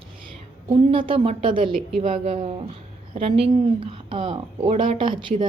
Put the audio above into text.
ಉನ್ನತ ಮಟ್ಟದಲ್ಲಿ ಇವಾಗ ರನ್ನಿಂಗ್ ಓಡಾಟ ಹಚ್ಚಿದ್ದಾರೆ.